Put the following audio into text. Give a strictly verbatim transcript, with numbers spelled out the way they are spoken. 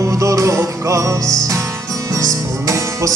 В дороговказ, сповнить.